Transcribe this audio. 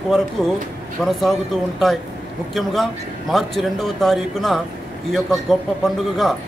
వరకు కొనసాగుతూ ఉంటాయి. ముఖ్యంగా మార్చి 2వ తారీఖున ఈ యొక్క గొప్ప పండుగగా.